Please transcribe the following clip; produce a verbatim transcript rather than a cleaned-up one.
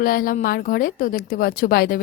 চলে এলাম মার ঘরে। তো দেখতে পাচ্ছ বাইরে।